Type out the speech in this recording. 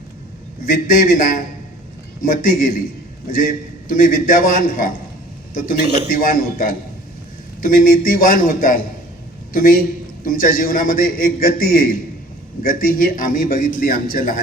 विद्येविना मती गेली. म्हणजे तुम्ही विद्यावान व्हा तर तुम्ही मतिवान होताल, तुम्ही नीतिवान होताल, तुम्ही तुमच्या जीवनामध्ये एक गती येईल. गती ही आम्ही बघितली आमच्या लहान.